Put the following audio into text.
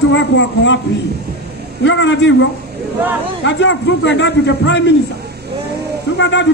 Wako wako wapi? Nĩw'o kana ti w'o? Katio tũkwenda atw'ĩke prime minister. Tũkwenda atw'ĩke.